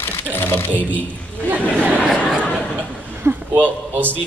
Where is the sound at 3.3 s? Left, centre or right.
Right.